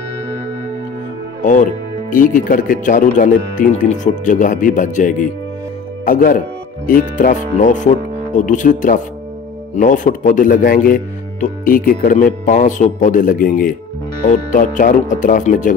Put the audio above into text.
और 1 एकड़ के चारों जानिब 3-3 फुट जगह भी बच जाएगी। अगर एक तरफ 9 फुट और दूसरी तरफ 9 फुट पौधे लगाएंगे तो 1 एकड़ में 500 पौधे लगेंगे और चारों अतराफ में जगह।